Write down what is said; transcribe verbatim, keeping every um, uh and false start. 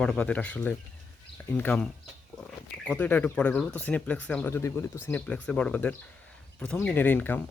বরবাদের আসলে ইনকাম কত, এটা একটু পরে বলবো। তো সিনেপ্লেক্সে আমরা যদি বলি, তো সিনেপ্লেক্সে বরবাদের প্রথম দিনের ইনকাম।